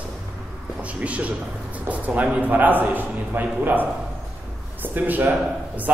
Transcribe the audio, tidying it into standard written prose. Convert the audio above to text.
Oczywiście, że tak. Co najmniej dwa razy, jeśli nie 2,5 razy. Z tym, że